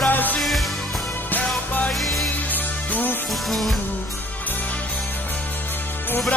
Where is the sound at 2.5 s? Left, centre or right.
Left.